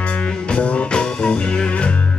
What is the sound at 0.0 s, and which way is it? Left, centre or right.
Music, left.